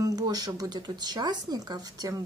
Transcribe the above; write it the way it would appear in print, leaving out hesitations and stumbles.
Больше будет участников, тем